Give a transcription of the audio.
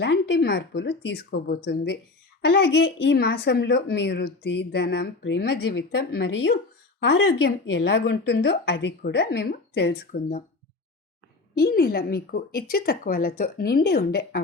ఎలాంటి మార్పులు తీసుకోబోతుంది, అలాగే ఈ మాసంలో మీ వృత్తి, ధనం, ప్రేమ జీవితం మరియు ఆరోగ్యం ఎలాగుంటుందో అది కూడా మేము తెలుసుకుందాం. ఈ నెల మీకు హెచ్చు తక్కువలతో నిండి ఉండే.